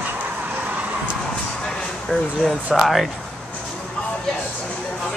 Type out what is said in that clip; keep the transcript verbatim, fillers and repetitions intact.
Here's the inside.